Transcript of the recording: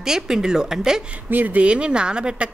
అదే పిండిలో, అంటే మీరు దేన్ని నానబెట్ట.